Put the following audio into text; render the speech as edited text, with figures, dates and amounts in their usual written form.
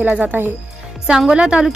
केला जात आहे. सांगोला तालुक्यात.